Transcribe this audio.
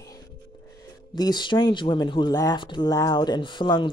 These strange women who laughed loud and flung